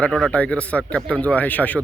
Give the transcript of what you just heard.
Marathwada टायगर्सचा captain जो आहे शाश्वत.